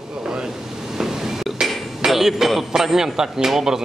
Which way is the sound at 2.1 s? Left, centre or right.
Centre.